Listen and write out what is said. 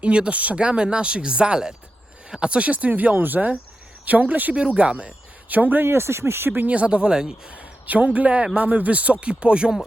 I nie dostrzegamy naszych zalet. A co się z tym wiąże? Ciągle siebie rugamy, ciągle nie jesteśmy z siebie niezadowoleni, ciągle mamy wysoki poziom